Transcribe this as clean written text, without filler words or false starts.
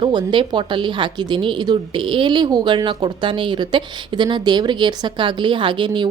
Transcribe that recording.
ಒಂದೇ ಪಾಟಲ್ಲಿ ಹಾಕಿದ್ದೀನಿ. ಇದು ಡೈಲಿ ಹೂಗಳನ್ನ ಕೊಡ್ತಾನೆ ಇರುತ್ತೆ. ಇದನ್ನು ದೇವ್ರಿಗೆ ಏರ್ಸೋಕ್ಕಾಗಲಿ, ಹಾಗೆ ನೀವು.